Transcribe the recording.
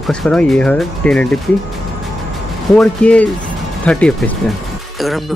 Focus कर रहा हूँ, ये है 1080p 4K 30 FPS पे। अगर हम लोग।